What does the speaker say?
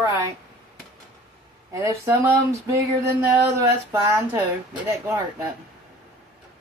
Right. And if some of them's bigger than the other, that's fine too. It ain't gonna hurt nothing.